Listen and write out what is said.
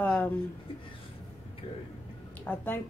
I think.